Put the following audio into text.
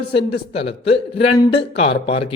Saint സ്ഥലത്ത് 2 car parking.